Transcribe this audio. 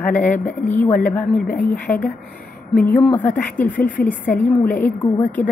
على بقليه ولا بعمل باي حاجة. من يوم ما فتحت الفلفل السليم ولقيت جواه كده.